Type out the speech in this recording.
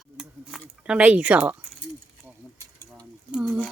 ทางใดอีกเสา